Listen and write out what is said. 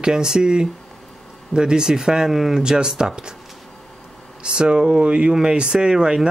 Can see the DC fan just stopped. So you may say right